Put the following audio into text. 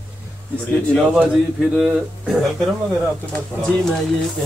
इसके अलावा जी फिर करम वगैरह आपके पास? जी, मैं ये।